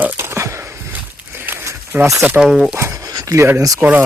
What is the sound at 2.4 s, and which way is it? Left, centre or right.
Speech, centre.